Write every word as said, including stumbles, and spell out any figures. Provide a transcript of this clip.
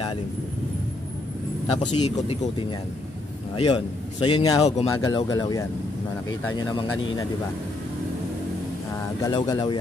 Ilalim. Tapos iikot-ikutin yan. Ayun. So yun nga ho, gumagalaw-galaw yan. No, nakita nyo naman kanina, di ba? Ah, galaw-galaw yan.